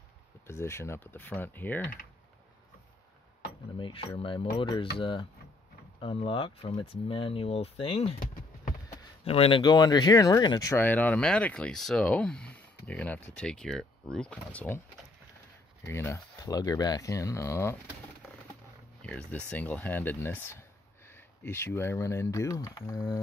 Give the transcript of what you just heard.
The position up at the front here. I'm gonna make sure my motor's unlocked from its manual thing. And we're gonna go under here and we're gonna try it automatically. So you're gonna have to take your roof console. You're gonna plug her back in. Oh, here's the single-handedness issue I run into.